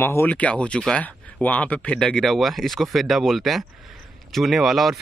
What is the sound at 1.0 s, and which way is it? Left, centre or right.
Speech, left.